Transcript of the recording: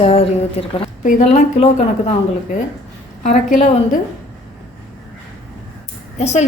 ஊற்றிருக்கிறேன். இப்போ இதெல்லாம் கிலோ கணக்கு தான் உங்களுக்கு. அரை கிலோ வந்து எஸ்எல்.